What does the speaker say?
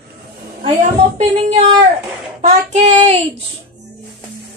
I am opening your package.